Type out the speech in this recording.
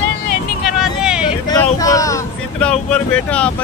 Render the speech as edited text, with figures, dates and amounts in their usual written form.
Landing करवा दे। इतना ऊपर बैठा।